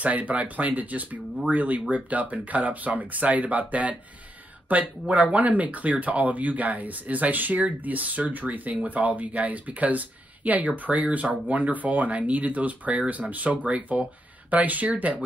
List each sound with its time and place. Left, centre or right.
0.0 s speech: right